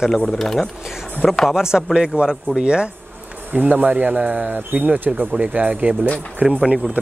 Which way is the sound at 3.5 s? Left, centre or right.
Right.